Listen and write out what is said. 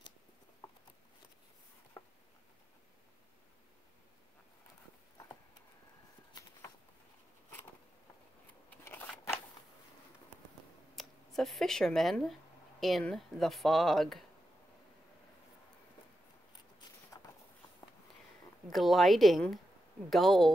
The Fisherman in the Fog. Gliding gulls.